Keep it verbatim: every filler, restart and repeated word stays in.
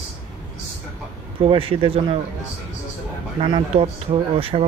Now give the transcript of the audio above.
প্রবাসীদের জন্য নানান তথ্য ও সেবা।